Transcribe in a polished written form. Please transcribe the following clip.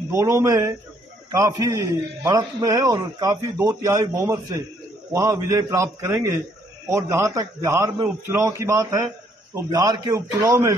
दोनों में काफी बढ़त में है और काफी 2/3 बहुमत से वहां विजय प्राप्त करेंगे। और जहां तक बिहार में उपचुनाव की बात है तो बिहार के उपचुनाव में।